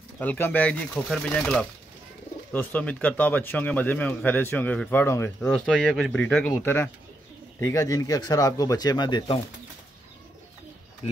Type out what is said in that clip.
Welcome back जी Khokhar pigeon club. दोस्तों उम्मीद करता हूँ आप अच्छे होंगे, मज़े में होंगे, खैरियत से होंगे, फिटफाट होंगे। तो दोस्तों ये कुछ ब्रीडर कबूतर हैं, ठीक है, जिनके अक्सर आपको बच्चे मैं देता हूँ।